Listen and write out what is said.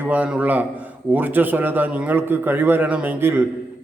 ഊർജ്ജസ്വലത നിങ്ങൾക്ക് കൈവരണമെങ്കിൽ.